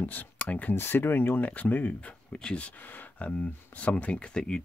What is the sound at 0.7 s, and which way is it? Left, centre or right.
Speech, left.